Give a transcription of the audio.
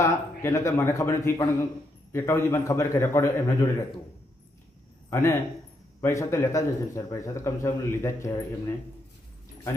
કે નહોતા મને ખબર નથી, પણ એટલા સુધી મને ખબર કે રેકોર્ડ એમના જોડે રહેતું અને પૈસા તો લેતા જ હશે સર, પૈસા તો કમસે કમ લીધા જ છે એમને. અને.